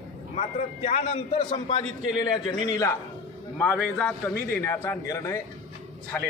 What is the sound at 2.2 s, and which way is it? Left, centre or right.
A man's voice, centre.